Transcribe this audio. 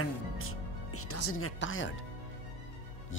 And he doesn't get tired.